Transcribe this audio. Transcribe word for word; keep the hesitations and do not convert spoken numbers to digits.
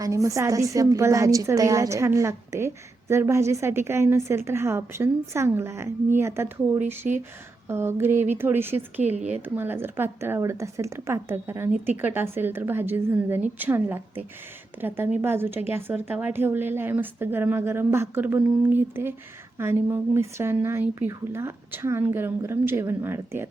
आणि मस्त अशी आपली साधी, सिंपल आणि चवीला भाजी तयार आहे. छान लागते. जर भाजीसाठी काही नसेल तर हा ऑप्शन चांगला आहे. मी आता थोडीशी ग्रेव्ही थोडीशीच केली आहे. तुम्हाला जर पातळ आवडत असेल तर पातळ करा आणि तिखट असेल तर भाजी झणझणीत छान लागते. तर आता मी बाजूच्या गॅसवर तवा ठेवलेला आहे. मस्त गरमागरम भाकर बनवून घेते आणि मग मिस्टरांना आणि पिहूला छान गरम गरम जेवण वाढते.